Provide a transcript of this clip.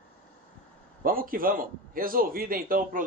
Vamos que vamos. Resolvido então o problema.